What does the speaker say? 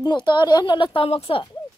No ta ari ana la tamak sa.